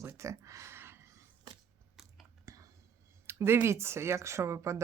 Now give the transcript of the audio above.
Робити. Дивіться, якщо випадає.